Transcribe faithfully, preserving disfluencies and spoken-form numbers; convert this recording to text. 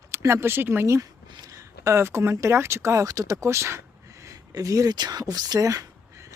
Напишіть мені е, в коментарях, чекаю, хто також вірить у все.